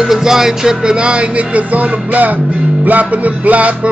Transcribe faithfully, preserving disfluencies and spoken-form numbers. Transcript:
I ain't tripping, I ain't niggas on the block. Blopping and blopping.